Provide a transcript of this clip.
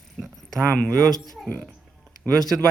थांब, व्यवस्थित व्यवस्थित.